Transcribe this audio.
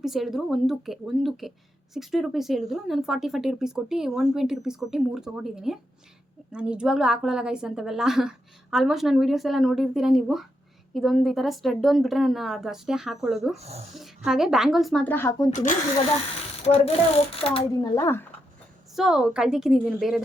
Rupees ಹೇಳಿದ್ರು ಒಂದಕ್ಕೆ. ಒಂದಕ್ಕೆ 60 ರುಪೀಸ್ ಹೇಳಿದ್ರು. ನಾನು 40 40 ರುಪೀಸ್ ಕೊಟ್ಟು, 120 ರುಪೀಸ್ ಕೊಟ್ಟು ಮೂರು ತೊಗೊಂಡಿದ್ದೀನಿ. ನಾನು ನಿಜವಾಗ್ಲೂ ಹಾಕೊಳ್ಳಲ್ಲ ಗೈಸ್ ಅಂಥವೆಲ್ಲ. ಆಲ್ಮೋಸ್ಟ್ ನನ್ನ ವೀಡಿಯೋಸ್ ಎಲ್ಲ ನೋಡಿರ್ತೀರ ನೀವು. ಇದೊಂದು ಈ ಥರ ಸ್ಟಡ್ ಒಂದು ಬಿಟ್ಟರೆ ನಾನು ಅದು ಅಷ್ಟೇ ಹಾಕೊಳ್ಳೋದು. ಹಾಗೆ ಬ್ಯಾಂಗಲ್ಸ್ ಮಾತ್ರ ಹಾಕ್ಕೊತೀನಿ. ಇವಾಗ ಹೊರಗಡೆ ಹೋಗ್ತಾ ಇದ್ದೀನಲ್ಲ, ಸೊ ಕಳ್ದಿಕ್ಕಿದ್ದೀನಿ ಬೇರೆ.